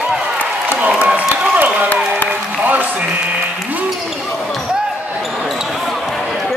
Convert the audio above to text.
Basket number 11, Carson.